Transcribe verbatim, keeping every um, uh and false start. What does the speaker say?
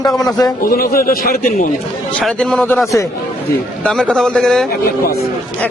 কেমন আছে? ওজন আছে এটা সাড়ে তিন মন। সাড়ে তিন মন ওজন আছে। জি। দামের কথা বলতে গেলে? এক লাখ পাঁচ। এক।